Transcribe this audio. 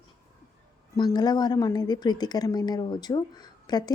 మంగళవారం అనేది ప్రీతికరమైన రోజు. ప్రతి.